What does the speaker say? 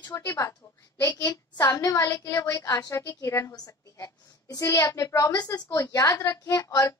छोटी बात हो, लेकिन सामने वाले के लिए वो एक आशा की किरण हो सकती है। इसीलिए अपने प्रोमिसेस को याद रखें और।